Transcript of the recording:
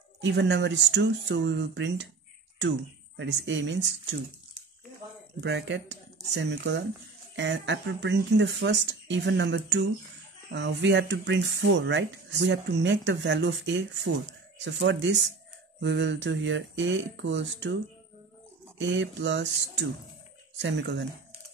Even number is 2, so we will print 2, that is a means 2, bracket, semicolon. And after printing the first even number 2, we have to print 4, right? We have to make the value of a 4. So for this we will do here a equals to a plus 2, semicolon.